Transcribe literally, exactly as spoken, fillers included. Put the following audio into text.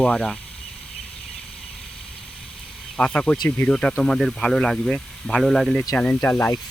ফোয়ারা। আশা করছি ভিডিওটা তোমাদের ভালো লাগবে। ভালো লাগলে চ্যানেলটা লাইক।